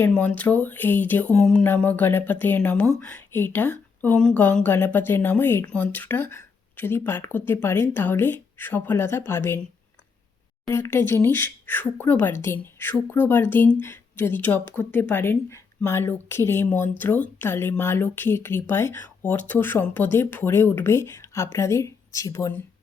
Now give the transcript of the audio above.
মন্ত্র এই যে ওম নম গণপতে নম, এইটা ওম গং গণপতে নম, এই মন্ত্রটা যদি পাঠ করতে পারেন তাহলে সফলতা পাবেন। একটা জিনিস, শুক্রবার দিন যদি জপ করতে পারেন মা লক্ষ্মীর এই মন্ত্র, তাহলে মা লক্ষ্মীর কৃপায় অর্থ সম্পদে ভরে উঠবে আপনাদের জীবন।